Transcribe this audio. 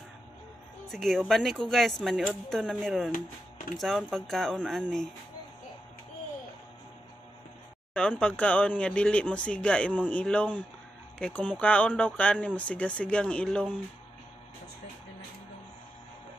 Sige, uban ni ko guys, maniudto na miron. Unsaon pagkaon ani? Unsaon pagkaon nga dili mo siga imong ilong? Kay kumukaon daw ka ani, mosiga-sigang ilong.